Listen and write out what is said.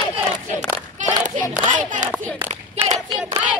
Corruption, corruption, high corruption, corruption, high.